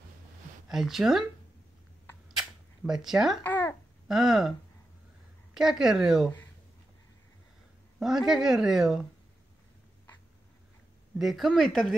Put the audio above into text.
अर्जुन बच्चा, हाँ क्या कर रहे हो? वहाँ क्या कर रहे हो? देखो मैं तब।